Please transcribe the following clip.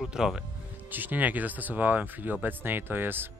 Ciśnienie, jakie zastosowałem w chwili obecnej, to jest